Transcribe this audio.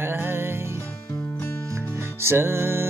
生。